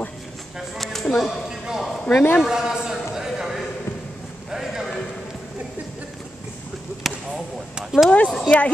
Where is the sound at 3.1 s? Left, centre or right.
Centre.